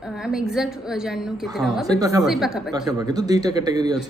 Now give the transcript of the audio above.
ଆମେ ଏକ୍ଜାକ୍ଟ ଜାଣିନୁ କେତେ ଟଙ୍କା, ସେଇ ପାଖାପାଖି। ପାଖାପାଖି। ତ ଦୁଇଟା କ୍ୟାଟାଗୋରୀ ଅଛି।